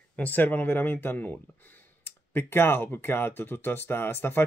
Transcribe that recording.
Non servono veramente a nulla. Peccato, peccato, tutta sta.